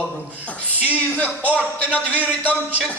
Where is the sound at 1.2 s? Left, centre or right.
Right.